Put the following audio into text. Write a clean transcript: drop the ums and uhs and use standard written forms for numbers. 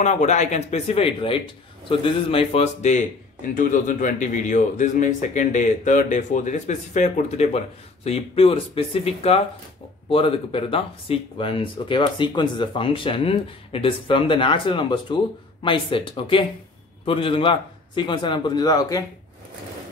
போனால் கூட I can specify it, right? So this is my first day in 2020 video, this is my second day, third day, fourth day, ஸ்பெசிஃபையாக கொடுத்துட்டே போகிறேன். So இப்படி ஒரு ஸ்பெசிஃபிக்காக போகிறதுக்கு பேர் தான் சீக்வன்ஸ், ஓகேவா? Sequence is a function, it is from the natural numbers to my set, okay? புரிஞ்சுதுங்களா? சீக்வன்ஸ் என்ன புரிஞ்சுதா? ஓகே.